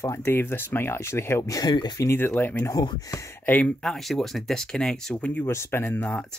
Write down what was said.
Fact, Dave, this might actually help you out. If you need it, let me know. Actually, what's in the disconnect? So when you were spinning that